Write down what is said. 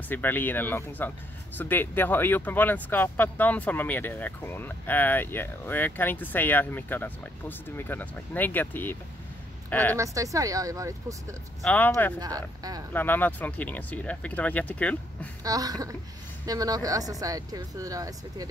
I Berlin eller någonting sånt. Så det har ju uppenbarligen skapat någon form av mediereaktion. Och jag kan inte säga hur mycket av den som varit positiv, hur mycket av den som varit negativ. Men det mesta i Sverige har ju varit positivt. Ja, vad jag förstår. Bland annat från tidningen Syre, vilket har varit jättekul. Ja. Nej men också, alltså så här, TV4, SVT.